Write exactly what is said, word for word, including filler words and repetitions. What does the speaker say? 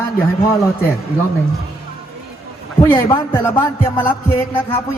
านเดี๋ยวให้พ่อรอแจกอีกรอบหนึ่ง ผู้ใหญ่บ้านแต่ละบ้านเตรียมมารับเค้กนะครับผู้